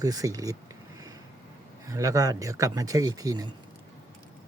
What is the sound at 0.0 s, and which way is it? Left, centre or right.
Speech, centre.